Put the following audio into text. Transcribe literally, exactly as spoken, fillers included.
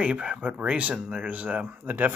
But raisin, there's um, a definite.